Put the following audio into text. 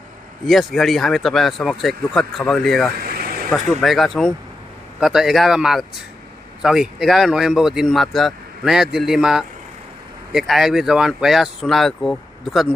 यस घडी हामी तपाईँ समक्ष एक दुःखद खबर लिएर प्रस्तुत भएका छौँ। गत 11 नोभेम्बरको दिन मात्र नयाँ दिल्लीमा एक आइआरबी जवान प्रयास सुनारको दुःखद।